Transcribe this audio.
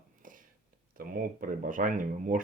Тому при бажанні ви можете.